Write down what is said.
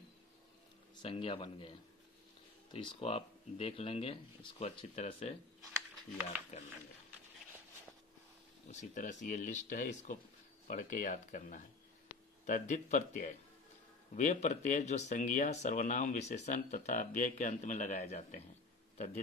संज्ञा बन गए। तो इसको आप देख लेंगे, इसको अच्छी तरह से याद कर लेंगे। उसी तरह से ये लिस्ट है, इसको पढ़ के याद करना है। तद्धित प्रत्यय वे प्रत्यय जो संज्ञा, सर्वनाम, विशेषण तथा अव्यय के अंत में लगाए जाते हैं। तद्धित।